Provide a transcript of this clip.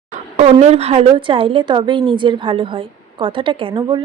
অন্যের ভালো চাইলে তবেই নিজের ভালো হয়। কথাটা কেন বললাম?